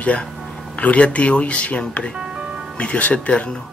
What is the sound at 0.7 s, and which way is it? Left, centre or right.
Speech, left.